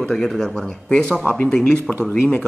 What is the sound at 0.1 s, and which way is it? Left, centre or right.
Speech, centre.